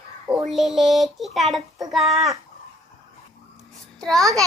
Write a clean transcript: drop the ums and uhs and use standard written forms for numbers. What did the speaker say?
ഉള്ളിലേക്ക് കടത്തുക. സ്ട്രോ.